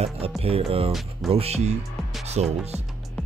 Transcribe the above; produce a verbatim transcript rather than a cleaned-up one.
A pair of Roshe soles.